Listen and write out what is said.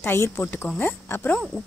தயிர் போட்டுக்கோங்க. அப்புறம்